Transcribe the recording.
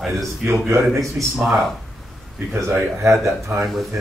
I just feel good. It makes me smile because I had that time with him.